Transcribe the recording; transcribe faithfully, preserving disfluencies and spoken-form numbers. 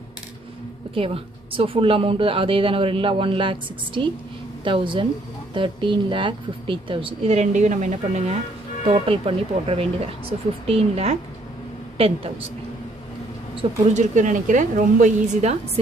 ஓகேவா? So full amount அதே தானே வருங்களா? One lakh sixty thousand, thirteen lakh fifty thousand. இது ரெண்டையும் நம்ம என்ன பண்ணுங்க, டோட்டல் பண்ணி போட்டுற வேண்டியது. So fifteen lakh ten thousand. So புரிஞ்சிருக்குன்னு நினைக்கிறேன். ரொம்ப ஈஸி தான்.